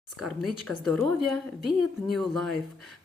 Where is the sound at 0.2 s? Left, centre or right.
Centre.